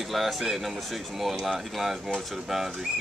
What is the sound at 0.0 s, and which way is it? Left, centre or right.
Speech, centre.